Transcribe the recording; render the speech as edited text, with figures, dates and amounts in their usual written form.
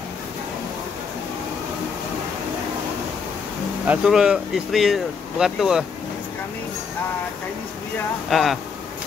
Suruh isteri beratur lah. Sekarang ni Chinese New Year.